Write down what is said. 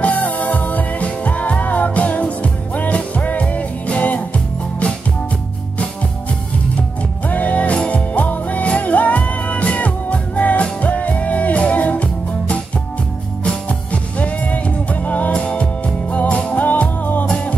Only happens when it's raining. And players only love you when they're playing. Say women, they will come and